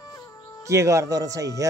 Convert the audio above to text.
के गर्दो रहेछ हेर।